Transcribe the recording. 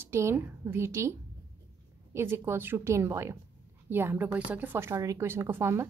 10 VT is equals to 10 भयो। यो हाम्रो भइसक्यो फर्स्ट अर्डर इक्वेसनको फर्ममा।